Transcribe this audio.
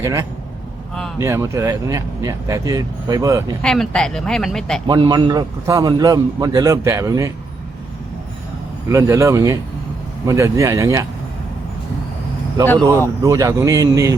เห็นไหม อ่า เนี่ยมันจะแตะตรงเนี้ยเนี่ยแตะที่ไฟเบอร์เนี่ย ให้มันแตะหรือไม่ให้มันไม่แตะ มันถ้ามันเริ่มมันจะเริ่มแตะแบบนี้ เริ่มจะเริ่มอย่างนี้ มันจะเนี่ยอย่างเงี้ย เราก็ดูจากตรงนี้นี่